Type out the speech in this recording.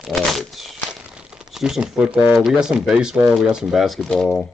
All right. Let's do some football. We got some baseball. We got some basketball.